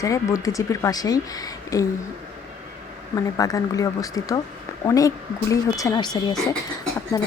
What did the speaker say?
বুদ্ধিজীবীর পাশেই এই মানে বাগানগুলি অবস্থিত। অনেকগুলি হচ্ছে নার্সারি আছে, আপনারা।